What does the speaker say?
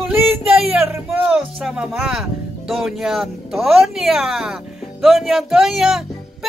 Linda y hermosa mamá, Doña Antonia. Doña Antonia.